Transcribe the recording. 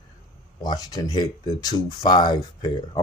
Washington hit the 2-5 pair.